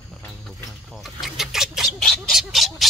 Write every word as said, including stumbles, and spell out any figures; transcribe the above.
បារាំងរូបរាងថត។